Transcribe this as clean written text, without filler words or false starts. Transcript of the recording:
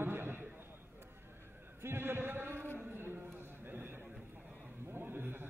Fille de.